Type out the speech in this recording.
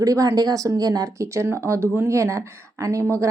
सगळी भांडे घासून घेणार, किचन धुवून घेणार आणि मग.